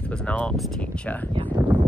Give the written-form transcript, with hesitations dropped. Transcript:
Was an art teacher. Yeah.